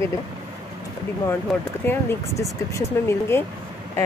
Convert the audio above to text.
Demand order करते हैं, links description में मिलेंगे।